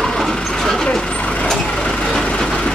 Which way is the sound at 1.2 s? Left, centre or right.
Left.